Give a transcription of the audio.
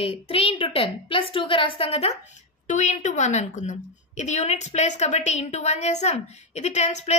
3 into 10 plus 2గా రాస్తాం కదా, 2 into 1 అనుకుందాం. ఇది యూనిట్స్ ప్లేస్ కాబట్టి ఇంటూ 1 చేసాం, ఇది టెన్స్ ప్లేస్.